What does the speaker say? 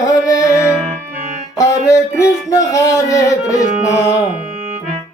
Hare, Hare Krishna Hare Krishna.